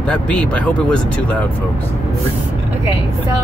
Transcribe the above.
That beep, I hope it wasn't too loud, folks. Okay, so.